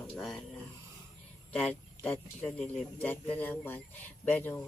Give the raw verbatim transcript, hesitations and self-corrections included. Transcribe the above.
Araw. Tat- Tatlo nilib, tatlo naman. Binuhos.